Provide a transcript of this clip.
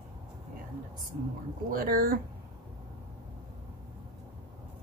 And some more glitter.